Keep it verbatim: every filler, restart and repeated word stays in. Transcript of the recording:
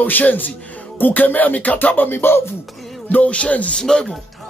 Ushenzi. Kukemea mikataba mibovu ndo ushenzi, si ndio hivyo?